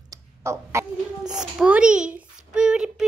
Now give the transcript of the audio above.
Oh, Spooty, Spooty.